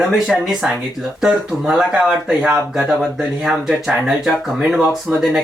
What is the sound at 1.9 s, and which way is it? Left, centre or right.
Speech, centre.